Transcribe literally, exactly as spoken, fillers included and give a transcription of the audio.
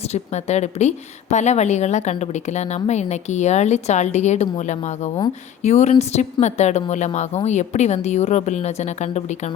Strip method, இப்படி பல வழிகளாக கண்டுபிடிக்கலாம். நம்ம இன்னைக்கு ஏர்லிச் ஆல்டிஹைடு மூலமாகவும் urine strip method மூலமாகவும் எப்படி வந்து யூரோபிலினோஜனை கண்டுபிடிக்கணும்.